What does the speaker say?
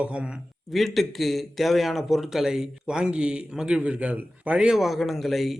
யோகம். வீட்டுக்கு தேவையான பொருட்களை வாங்கி மகிழ்வீர்கள். பழைய வாகனங்களை